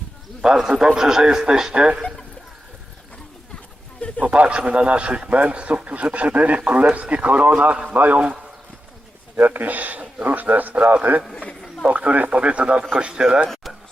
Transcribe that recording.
Bardzo dobrze, że jesteście. Popatrzmy na naszych mędrców, którzy przybyli w królewskich koronach, mają jakieś różne sprawy, o których powiedzą nam w kościele.